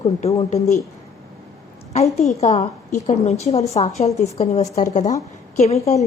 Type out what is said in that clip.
ఉంటుంది. అయితే ఇక ఇక్కడి నుంచి వాళ్ళు సాక్ష్యాలు తీసుకొని వస్తారు కదా, కెమికల్.